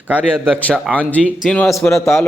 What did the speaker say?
ಕಾರ್ಯಾಧ್ಯಕ್ಷ ಆಂಜಿ, ಶ್ರೀನಿವಾಸಪುರ ತಾಲೂಕು.